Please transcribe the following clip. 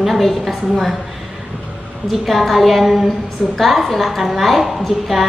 Bagi kita semua. Jika kalian suka, silahkan like. Jika